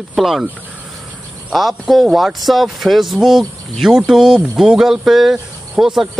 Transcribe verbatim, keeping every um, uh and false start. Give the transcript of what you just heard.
Plant. आपको WhatsApp, Facebook, YouTube, Google पे हो सकता।